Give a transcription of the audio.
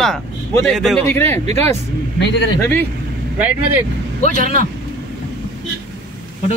वो देख बंदे दिख रहे हैं विकास, नहीं दिख रहे। रवि राइट में देख, वो झरना।